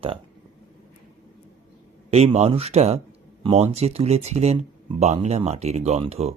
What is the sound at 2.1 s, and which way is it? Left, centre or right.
Speech, right.